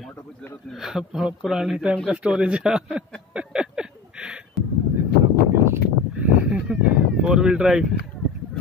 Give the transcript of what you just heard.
पुराने टाइम का storage. 4 wheel drive.